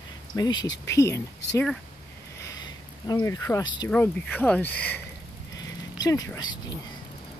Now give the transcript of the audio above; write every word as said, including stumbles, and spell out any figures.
Maybe she's peeing. See her? I'm going to cross the road because it's interesting.